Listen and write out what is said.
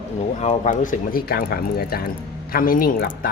หนูเอาความรู้สึกมาที่กลางฝ่ามืออาจารย์ ถ้าไม่นิ่งหลับตา